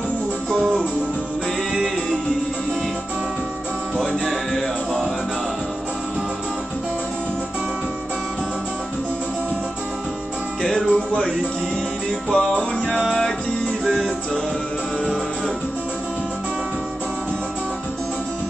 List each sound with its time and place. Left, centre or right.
3.9 s music: centre
4.2 s music: centre
10.6 s music: centre